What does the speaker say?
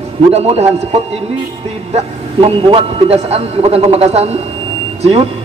Mudah-mudahan spot ini tidak membuat Kejaksaan Kabupaten Pamekasan ciut.